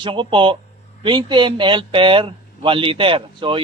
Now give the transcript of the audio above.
Ko po, 20 ml per 1 liter. So,